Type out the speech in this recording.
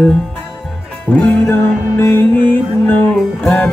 We don't need no.